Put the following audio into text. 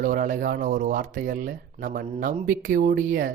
ஒரு அழகான ஒரு வார்த்தை அல்ல. நம்ம நம்பிக்கையுடைய.